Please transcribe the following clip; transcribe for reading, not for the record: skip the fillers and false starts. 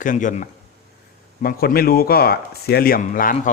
เครื่องยนต์ บางคนไม่รู้ก็เสียเหลี่ยมร้านเขา